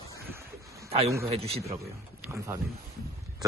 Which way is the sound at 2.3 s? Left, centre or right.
Centre.